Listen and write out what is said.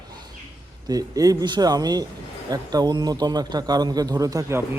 তো এই বিষয়ে আমি একটা অন্যতম একটা কারণকে ধরে থাকি।